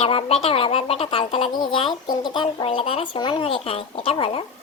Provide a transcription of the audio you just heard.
বাপ বেটা ওরা বাপ বেটা তালতলা দিয়ে যায়, তিনটি তাল পড়লে তারা সমান ভাগে খায়, এটা বলো।